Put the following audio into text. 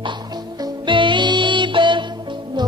Baby.